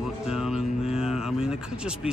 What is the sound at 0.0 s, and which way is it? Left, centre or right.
Music, centre.